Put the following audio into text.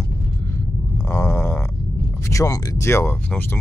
В чем дело? Потому что